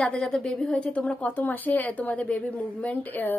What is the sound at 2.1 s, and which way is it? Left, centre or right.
Speech, left.